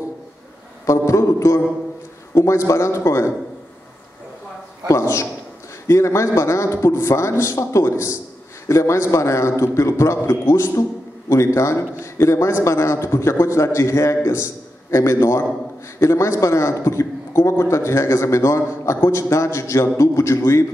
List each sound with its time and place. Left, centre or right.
0.8 s a man's voice: left
4.8 s a man's voice: left